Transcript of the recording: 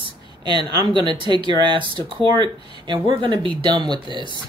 And I'm going to take your ass to court, and we're going to be done with this.